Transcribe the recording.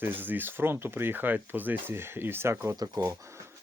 З фронту приїхають позиції і всякого такого.